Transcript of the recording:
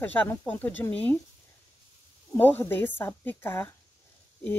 Já no ponto de mim morder, sabe, picar. E